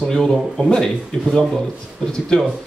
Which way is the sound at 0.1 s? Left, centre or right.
Centre.